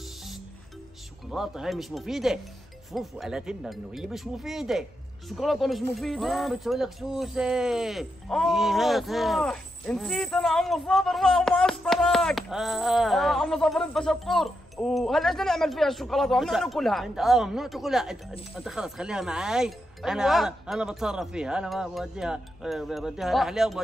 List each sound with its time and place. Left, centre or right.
1.3 s speech: centre